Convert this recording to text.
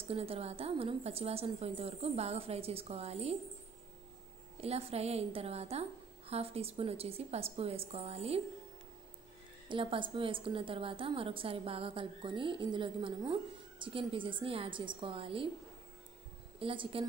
వేసుకున్న తర్వాత మనం పచ్చివాసన పోయేంత వరకు బాగా ఫ్రై చేసుకోవాలి. ఇలా ఫ్రై అయిన తర్వాత half tea spoon వచ్చేసి పసుపు వేసుకోవాలి. ఇలా పసుపు వేసుకున్న తర్వాత మరొకసారి బాగా కలుపుకొని ఇందులోకి మనము చికెన్ పీసెస్ని యాడ్ చేసుకోవాలి. ఇలా చికెన్